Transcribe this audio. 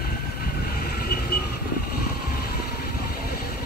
(no speech)